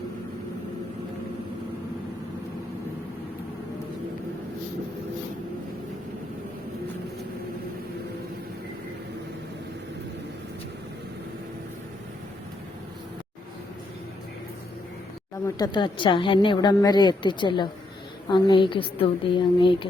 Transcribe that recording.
മുറ്റത്ത് അച്ഛ എന്നെ ഇവിടം വരെ എത്തിച്ചല്ലോ. അങ്ങേക്ക് സ്തുതി, അങ്ങേക്ക്.